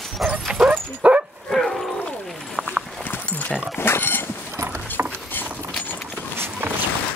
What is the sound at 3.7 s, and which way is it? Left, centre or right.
Speech, left.